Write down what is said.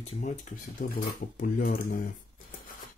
Тематика всегда была популярная.